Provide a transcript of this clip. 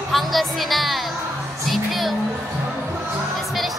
Pangasinan, day 2. Just finished.